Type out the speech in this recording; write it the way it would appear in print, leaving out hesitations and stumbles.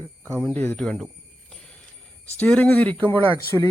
Comment ചെയ്തിട്ട് കണ്ടു. Steering തിരിക്കുമ്പോൾ ആക്ച്വലി